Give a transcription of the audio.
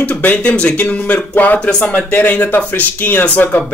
Muito bem, temos aqui no número 4, essa matéria ainda está fresquinha na sua cabeça.